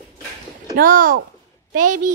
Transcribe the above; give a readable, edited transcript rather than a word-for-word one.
No, baby.